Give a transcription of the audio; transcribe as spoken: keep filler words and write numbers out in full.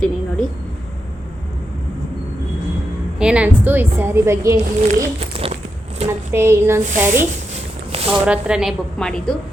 ನೋಡಿ, ಏನನ್ನಿಸ್ತು ಈ ಸ್ಯಾರಿ ಬಗ್ಗೆ ಹೇಳಿ. ಮತ್ತು ಇನ್ನೊಂದು ಸ್ಯಾರಿ ಅವ್ರ ಹತ್ರನೇ ಬುಕ್ ಮಾಡಿದ್ದು.